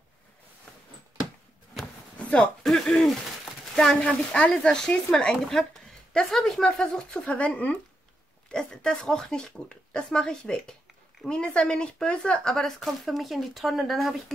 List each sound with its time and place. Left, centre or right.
2.1 s a sound: centre
2.6 s speech: centre; by 7.7 s left
8.5 s speech: centre